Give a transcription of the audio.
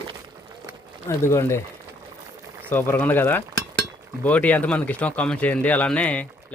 అదిగోండి, సూపర్గా ఉంది కదా. బోటి ఎంతమందికి ఇష్టం కామెంట్ చేయండి. అలానే.